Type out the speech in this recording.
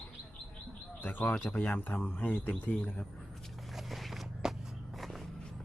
แต่ก็จะพยายามทำให้เต็มที่นะครับ